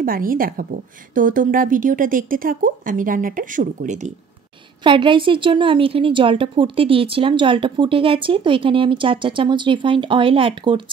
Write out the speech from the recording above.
বানিয়ে দেখাবো। তো তোমরা ভিডিওটা দেখতে থাকো, আমি রান্নাটা শুরু করে দিই। ফ্রাইড রাইসের জন্য আমি এখানে জলটা ফুটতে দিয়েছিলাম, জলটা ফুটে গেছে। তো এখানে আমি 4 চা চামচ refined oil add করছি।